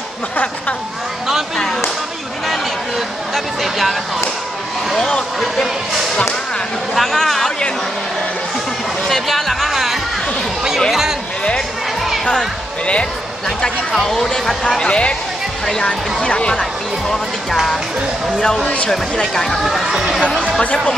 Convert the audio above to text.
มากครับ ตอนไปอยู่ที่นั่นเนี่ยคือได้ไปเสพยากันต่อ โอ้เต็มหลังอาหาร หลังอาหาร เย็น เสพยาหลังอาหาร ไปอยู่ที่นั่น ไม่เล็ก ไม่เล็ก หลังจากที่เขาได้พัดพรากกับ ไม่เล็ก ภรรยาเป็นที่รักมาหลายปีเพราะว่าเขาติดยาวันนี้เราเชิญมาที่รายการครับเป็นการเซอร์ไพรส์ครับขอเสียงปรบ